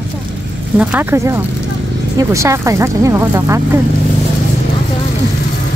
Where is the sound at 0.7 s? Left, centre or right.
Centre.